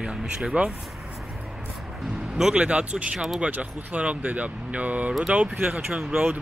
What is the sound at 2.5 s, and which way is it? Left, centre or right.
Speech, right.